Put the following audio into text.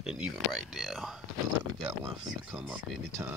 And even right there, look like we got one finna come up anytime.